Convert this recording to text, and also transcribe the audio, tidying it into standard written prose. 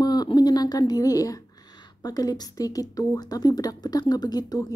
menyenangkan diri ya pakai lipstick itu, tapi bedak-bedak nggak begitu.